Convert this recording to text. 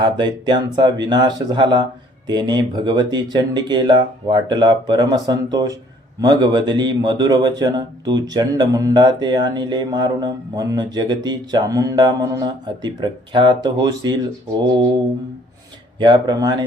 दैत्यांचा विनाश झाला. तेने भगवती चंडिकेला वाटला परमसंतोष. मग वदली मधुर वचन, तू चंडमुंडा ते आणिले मारुण, म्हणून जगती चामुंडा म्हणून अतिप्रख्यात होशील. ओम. याप्रमाणे.